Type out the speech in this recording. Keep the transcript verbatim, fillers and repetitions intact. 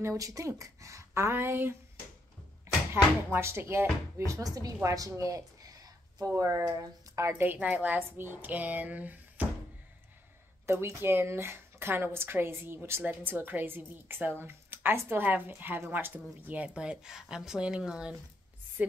Know what you think. I haven't watched it yet. We were supposed to be watching it for our date night last week, and the weekend kind of was crazy, which led into a crazy week. So I still haven't haven't watched the movie yet, but I'm planning on sitting.